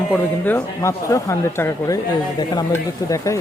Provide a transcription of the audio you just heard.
পড়বে কিন্তু মাত্র 100 টাকা করে। এই যে দেখেন, আমরা যদি একটু দেখাই।